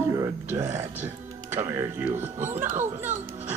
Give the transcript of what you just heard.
You're dead. Come here, you. Oh, no, no.